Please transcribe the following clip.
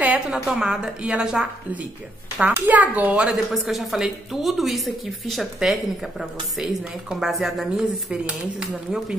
Direto na tomada e ela já liga, tá? E agora, depois que eu já falei tudo isso aqui, ficha técnica pra vocês, né? Com baseado nas minhas experiências, na minha opinião.